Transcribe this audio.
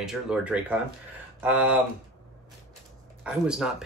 Lord Drakkon. I was not